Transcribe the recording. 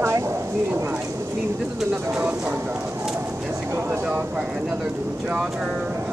High, medium high. This is another dog park dog. That should go to the dog park. Another jogger.